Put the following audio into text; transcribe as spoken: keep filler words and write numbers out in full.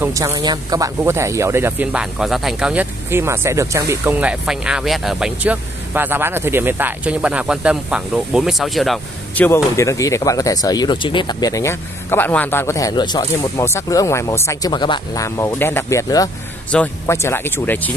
không hai lăm. Các bạn cũng có thể hiểu đây là phiên bản có giá thành cao nhất khi mà sẽ được trang bị công nghệ phanh a bê ét ở bánh trước. Và giá bán ở thời điểm hiện tại cho những bạn nào quan tâm khoảng độ bốn mươi sáu triệu đồng, chưa bao gồm tiền đăng ký để các bạn có thể sở hữu được chiếc đít đặc biệt này nhé. Các bạn hoàn toàn có thể lựa chọn thêm một màu sắc nữa ngoài màu xanh trước mặt các bạn là màu đen đặc biệt nữa. Rồi quay trở lại cái chủ đề chính.